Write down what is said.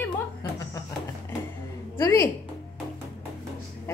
Zoe.